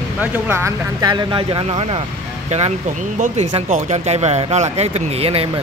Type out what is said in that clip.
Nói chung là anh trai lên đây Trần Anh nói nè, Trần Anh cũng bớt tiền xăng cộ cho anh trai về, đó là cái tình nghĩa anh em mình.